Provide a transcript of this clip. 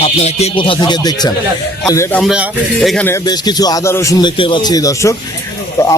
আপনারা কে কোথা থেকে দেখছেন। রেট আমরা এখানে বেশ কিছু আদা রসুন দেখতে পাচ্ছি দর্শক। তো।